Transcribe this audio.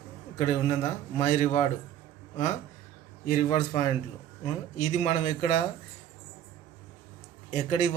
ఇక్కడ ఉన్నదా my reward, ఈ రివార్డ్స్ పాయింట్లు. ఇది మనం ఎక్కడ.